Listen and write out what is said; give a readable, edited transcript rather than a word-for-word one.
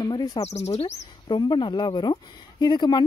மாதிரி சாப்பிடும்போது ரொம்ப நல்லா வரும். இதுக்கு மண்.